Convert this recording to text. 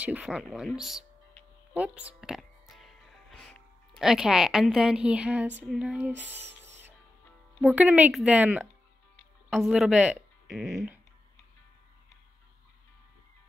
Two front ones. Whoops. Okay. Okay, and then he has nice... We're gonna make them a little bit...